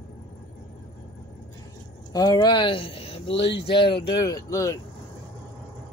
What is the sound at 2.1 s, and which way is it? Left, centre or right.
Speech, centre.